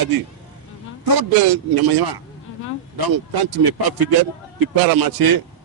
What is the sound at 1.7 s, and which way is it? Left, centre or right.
Speech, right.